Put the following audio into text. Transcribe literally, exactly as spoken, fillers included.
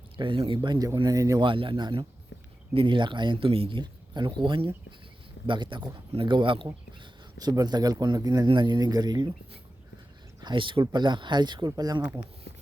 Kaya yung iba, hindi ako naniniwala na ano, hindi nila kayang tumigil. Kalukuhan yun. Bakit ako? Nagawa ko. Sobrang tagal ko nag naninigarilyo. High school pa lang, high school pa lang ako.